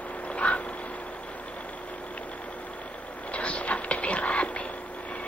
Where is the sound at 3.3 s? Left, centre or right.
Left.